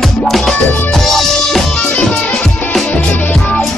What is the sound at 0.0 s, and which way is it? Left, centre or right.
Music, centre.